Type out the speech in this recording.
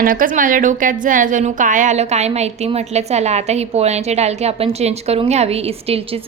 अचानकच माझ्या डोक्यात जणू काय आलं काय माहिती, म्हटलं चला आता ही पोळ्यांची डालकी आपण चेंज करून घ्यावी, स्टीलचीच.